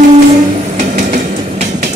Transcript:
(no speech)